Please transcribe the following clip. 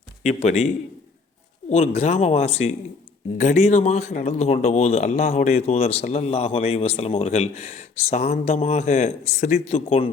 இப்படி ஒரு கிராமவாசி கடினமாக நடந்து கொண்டபோது அல்லாஹுடைய தூதர் ஸல்லல்லாஹு அலைஹி வஸல்லம் அவர்கள் சாந்தமாக சிரித்து கொண்டு.